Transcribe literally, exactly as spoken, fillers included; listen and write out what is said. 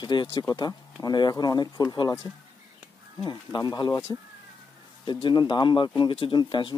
সেটাই হচ্ছে কথা। অনেক এখন অনেক ফুল ফল আছে, হ্যাঁ, দাম ভালো আছে, এর জন্য দাম বা কোনো কিছুর জন্য টেনশন।